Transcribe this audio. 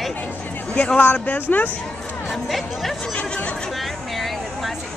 You getting a lot of business? I'm Mary with Classic.